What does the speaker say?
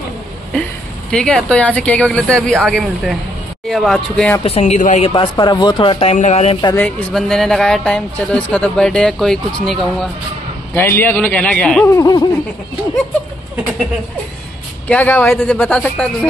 ठीक है, तो यहाँ से केक वेक लेते हैं, अभी आगे मिलते हैं। ये अब आ चुके हैं यहाँ पे संगीत भाई के पास, पर अब वो थोड़ा टाइम लगा रहे हैं। पहले इस बंदे ने लगाया टाइम, चलो इसका तो बर्थडे है, कोई कुछ नहीं कहूँगा। कह लिया तूने, कहना क्या है? क्या कहा भाई, तुझे बता सकता है तू?